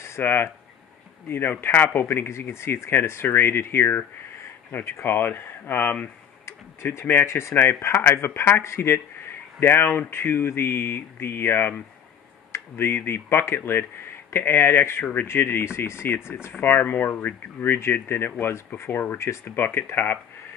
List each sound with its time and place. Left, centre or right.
0.0 s speech: left